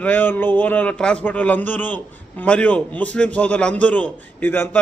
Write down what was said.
డ్రైవర్లు, ఓనర్లు, ట్రాన్స్పోర్టర్లు అందరూ మరియు ముస్లిం సోదరులు అందరూ ఇదంతా.